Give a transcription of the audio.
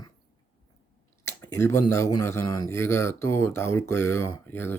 1번 나오고 나서는 얘가 또 나올 거예요. 얘도.